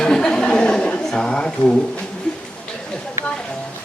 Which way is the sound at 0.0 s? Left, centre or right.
Centre.